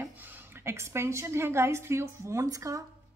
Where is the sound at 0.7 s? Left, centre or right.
Right.